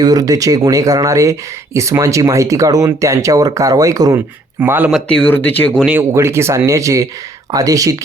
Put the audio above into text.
विरुद्धचे गुन्हे करणारे इसमांची माहिती काढून त्यांच्यावर कारवाई करून मालमत्तेविरुद्धचे गुन्हे उघडकीस आणण्याचे आदेशित.